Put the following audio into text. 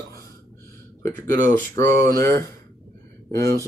Put your good old straw in there. You know what I'm